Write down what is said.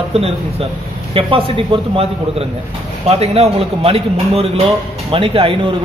10ன்னு இருக்குங்க sir. Capacity பொறுத்து மாற்றி கொடுக்குறேங்க. பார்த்தீங்கன்னா உங்களுக்கு மணிக்கு 300 கிலோ, மணிக்கு 500.